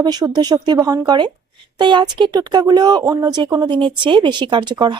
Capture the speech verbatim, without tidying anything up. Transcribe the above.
শুদ্ধ শক্তি বহন করে, তাই আজকের টোটকাগুলো অন্য যে কোনো দিনের চেয়ে বেশি কার্যকর।